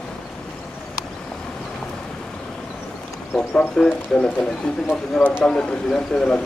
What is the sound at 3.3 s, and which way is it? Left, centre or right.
Speech, centre.